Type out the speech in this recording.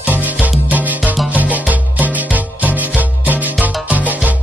(no speech)